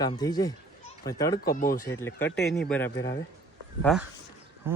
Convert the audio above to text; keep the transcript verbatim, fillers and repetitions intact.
કામ થઈ જાય, પણ તડકો બહુ છે એટલે કટે નહીં બરાબર આવે. હા.